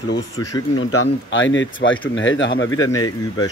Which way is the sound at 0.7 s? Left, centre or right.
Left.